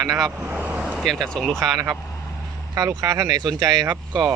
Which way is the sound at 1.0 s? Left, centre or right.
Centre.